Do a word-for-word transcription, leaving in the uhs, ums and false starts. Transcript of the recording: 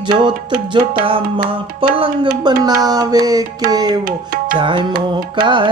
જોત જોતામાં પલંગ બનાવે કેવો જાયમો.